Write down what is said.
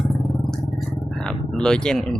ครับ Legend.